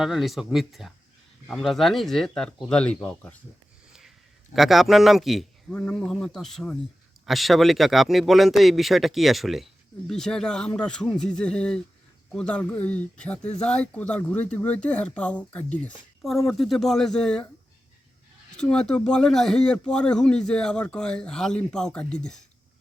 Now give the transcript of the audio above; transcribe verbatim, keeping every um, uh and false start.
নিছক মিথ্যা। আমরা জানি যে তার কোদালি পাও কাটছে। কাকা, আপনার নাম কি? আমার নাম মোহাম্মদ আশরাফ আলী। আশরাফ আলী কাকা, আপনি বলেন তো এই বিষয়টা কি আসলে? বিষয়টা আমরা শুনছি যে হে কোদাল ওই খেতে যায়, কোদাল ঘুরাইতে ঘুরাইতে হের পাও কাটিয়ে গেছে। পরবর্তীতে বলে যে সময় তো বলে না, হে এর পরে শুনি যে আবার কয় হালিম পাও কাটিয়ে গেছে।